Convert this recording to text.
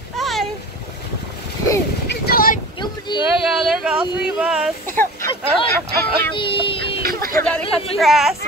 Hi. There we go, all three of us. Daddy cuts the grass.